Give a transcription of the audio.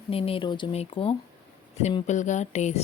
నేను ఈరోజు మీకు సింపుల్గా టేస్ట్.